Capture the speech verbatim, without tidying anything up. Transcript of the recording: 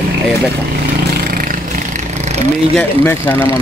Ɛyɛ better. Meyɛ mɛsa na ma.